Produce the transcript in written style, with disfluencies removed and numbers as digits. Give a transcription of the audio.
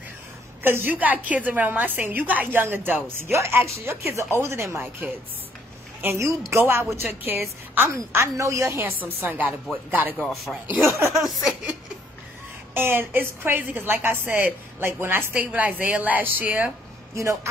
Because you got kids around my same, you got young adults. Your kids are older than my kids. And you go out with your kids. I know your handsome son got a girlfriend. You know what I'm saying? And it's crazy because, like I said, like when I stayed with Isaiah last year, you know,